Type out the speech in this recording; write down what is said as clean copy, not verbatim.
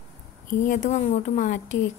ഇനി അതും അങ്ങോട്ട് മാറ്റി വെക്കുക.